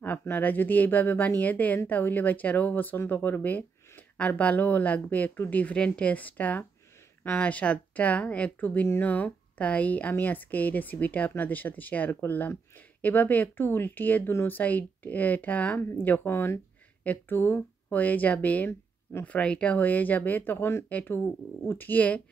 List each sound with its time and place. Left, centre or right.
0.0 s speech: left